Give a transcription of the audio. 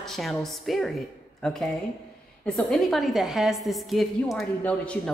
Channel spirit, okay? And so anybody that has this gift, you already know that you know.